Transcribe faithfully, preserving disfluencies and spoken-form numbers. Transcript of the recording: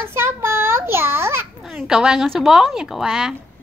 Số bốn dở. Cậu ba con số bốn nha cậu ba.